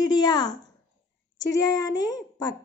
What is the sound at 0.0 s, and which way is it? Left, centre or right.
Speech, centre.